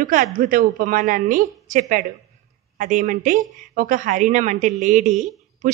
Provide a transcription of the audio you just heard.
అద్భుత ఉపమానాన్ని చెప్పాడు. అదేమంటే, ఒక హరిణం అంటే లేడీ.